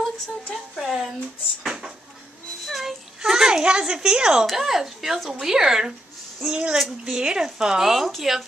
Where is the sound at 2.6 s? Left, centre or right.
Centre.